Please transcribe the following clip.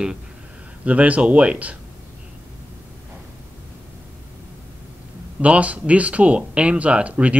The vessel weight. Thus, this tool aims at reducing